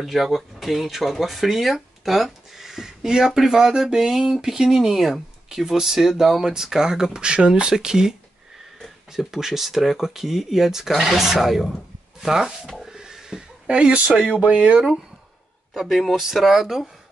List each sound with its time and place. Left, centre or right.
0.0 s speech: centre; by 14.8 s right
15.7 s speech: centre